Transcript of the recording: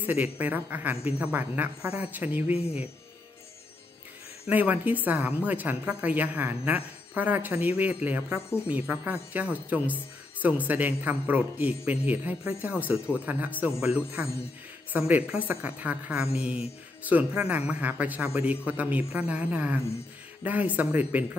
เสด็จไปรับอาหารบิณฑบาตณพระราชนิเวศ ในวันที่3เมื่อฉันพระกยาหารณพระราชนิเวศแล้วพระผู้มีพระภาคเจ้าจงทรงแสดงธรรมโปรดอีกเป็นเหตุให้พระเจ้าสุโธทนะทรงบรรลุธรรมสำเร็จพระสกทาคามีส่วนพระนางมหาประชาบดีโคตมีพระน้านาง ได้สำเร็จเป็นพระ